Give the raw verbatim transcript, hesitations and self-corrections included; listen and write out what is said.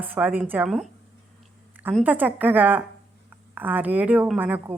ఆస్వాదించాము. అంత చక్కగా ఆ రేడియో మనకు.